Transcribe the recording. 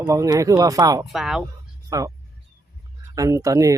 บอกไงคือว่าฟ้าว ฟ้าว ฟ้าวอันตอนนี้